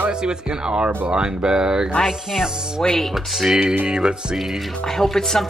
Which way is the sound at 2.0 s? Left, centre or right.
Centre.